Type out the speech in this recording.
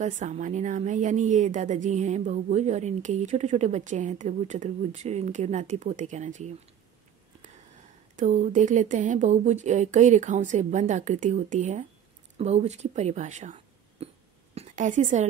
का सामान्य नाम है, यानी ये दादाजी हैं बहुभुज और इनके ये छोटे छोटे बच्चे हैं त्रिभुज चतुर्भुज, इनके नाती पोते कहना चाहिए। तो देख लेते हैं, बहुभुज कई रेखाओं से बंद आकृति होती है। बहुभुज की परिभाषा, ऐसी सरल।